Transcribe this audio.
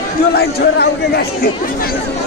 त्यो लाइन छोडेर आऊ के गाडी।